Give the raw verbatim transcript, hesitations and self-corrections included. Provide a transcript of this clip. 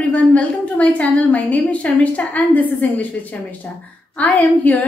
Everyone, welcome to my channel. My name is Sharmishta and this is English with Sharmishta. I am here.